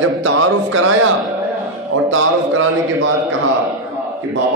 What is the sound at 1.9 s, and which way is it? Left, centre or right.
Speech, right.